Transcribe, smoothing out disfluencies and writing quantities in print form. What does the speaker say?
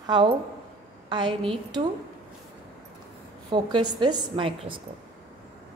How I need to focus this microscope.